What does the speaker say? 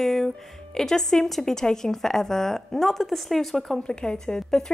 It just seemed to be taking forever. Not that the sleeves were complicated, but